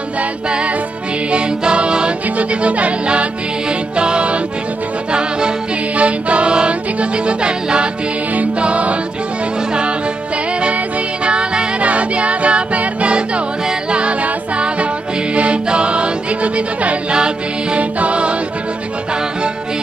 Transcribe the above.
Del pes. Tinton, tico tico tella, tinton, tico tico tan, tinton, tico tico tella, tinton, tico tico tan. Teresina l'è arrabbiata perché il tone l'ha lasciata. Tinton, tico tico tella, tinton, tico tico tan.